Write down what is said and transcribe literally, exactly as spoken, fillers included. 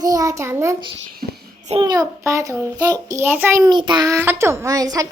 안녕하세요. 저는 승유 오빠 동생 이예서입니다. 사촌, 아니 사촌.